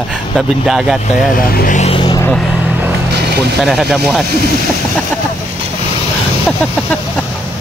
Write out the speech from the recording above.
Tabing dagat, ayan ah. Oh, punta na sa damuhan.